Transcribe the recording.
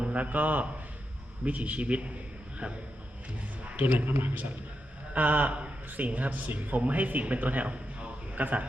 แล้วก็ วิถีชีวิตครับ ตัวไหนพระมหากษัตริย์ สิงห์ครับ สิงห์ ผมให้สิงห์เป็นตัวแทนของ กษัตริย์